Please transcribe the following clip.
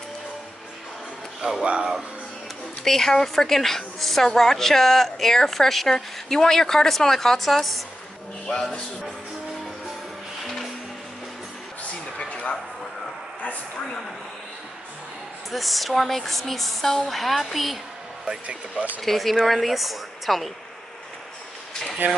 Oh wow. They have a freaking sriracha air freshener. You want your car to smell like hot sauce? Wow, this is. I've seen the picture of that before though. That's 300. This store makes me so happy. Like take the bus. Can you see me wearing these? Tell me.